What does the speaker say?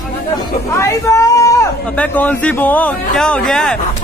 अबे कौन सी वो, क्या हो गया है?